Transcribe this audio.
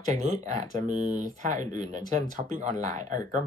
จากนี้อาจจะมีค่าอื่นๆ อย่างเช่นช้อปปิ้งออนไลน์ก็